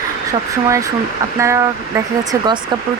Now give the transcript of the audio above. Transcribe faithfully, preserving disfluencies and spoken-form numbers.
সবসময় আপনারা দেখা যাচ্ছে গস কাপড়।